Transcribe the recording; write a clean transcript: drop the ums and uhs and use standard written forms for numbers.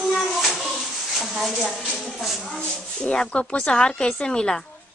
ये आपको पुष्पहार कैसे मिला?